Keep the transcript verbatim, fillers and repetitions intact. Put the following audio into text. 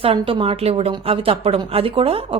అంటూ మాటలు ఇవ్వడం, అవి తప్పడం, అది కూడా.